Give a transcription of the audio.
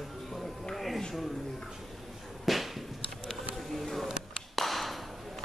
Para calare solo.